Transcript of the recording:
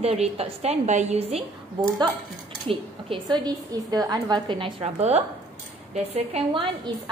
The retort stand by using bulldog clip. Okay, so this is the unvulcanized rubber. The second one is